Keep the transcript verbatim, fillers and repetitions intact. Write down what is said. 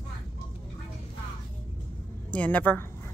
Yeah, never.